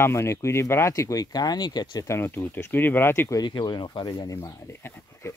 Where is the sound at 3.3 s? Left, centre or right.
Left.